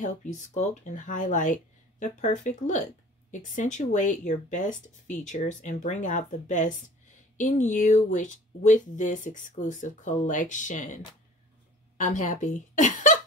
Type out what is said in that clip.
Help you sculpt and highlight the perfect look. Accentuate your best features and bring out the best in you with this exclusive collection. I'm happy.